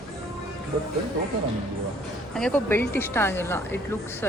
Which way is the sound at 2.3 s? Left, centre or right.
Centre.